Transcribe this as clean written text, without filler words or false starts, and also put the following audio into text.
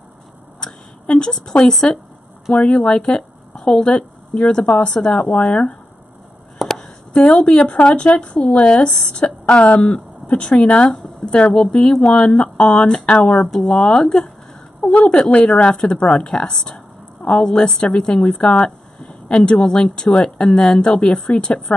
And just place it where you like it. Hold it. You're the boss of that wire. There'll be a project list, Patrina. There will be one on our blog a little bit later after the broadcast. I'll list everything we've got and do a link to it, and then there'll be a free tip